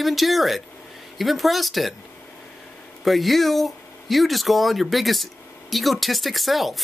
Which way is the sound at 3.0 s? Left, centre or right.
Centre.